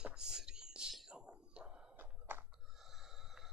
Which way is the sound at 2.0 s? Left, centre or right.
Right.